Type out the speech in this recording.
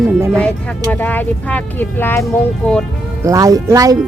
หนึ่งได้ไหม ได้ทักมาได้ที่ผ้าขีดลายมงกุฎ ลาย